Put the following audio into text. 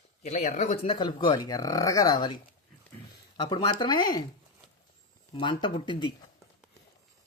ఇలా ఎర్రగా వచ్చిందా కలుపుకోవాలి, ఎర్రగా రావాలి, అప్పుడు మాత్రమే మంట పుట్టిద్ది.